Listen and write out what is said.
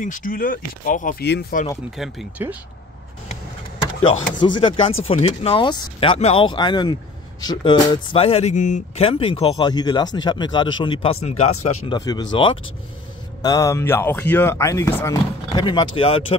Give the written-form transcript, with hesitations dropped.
Stühle. Ich brauche auf jeden Fall noch einen Campingtisch. Ja, so sieht das Ganze von hinten aus. Er hat mir auch einen zweiherdigen Campingkocher hier gelassen. Ich habe mir gerade schon die passenden Gasflaschen dafür besorgt. Ja, auch hier einiges an Campingmaterial, Töpfe.